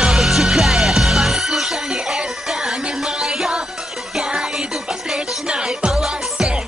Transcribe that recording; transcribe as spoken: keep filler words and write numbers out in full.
Чекає. Послушай, это не мое. Я иду по встречной полосе.